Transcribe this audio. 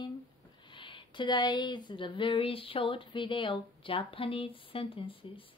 Today is a very short video, Japanese sentences.